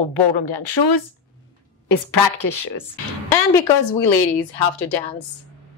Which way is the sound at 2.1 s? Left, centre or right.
Left.